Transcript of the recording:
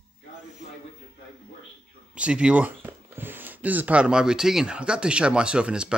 CPU. This is part of my routine. I got to show myself in this.